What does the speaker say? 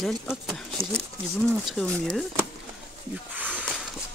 Hop, j'essaie de vous le montrer au mieux. Du coup,